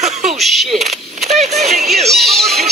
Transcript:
Oh shit! Thanks to you.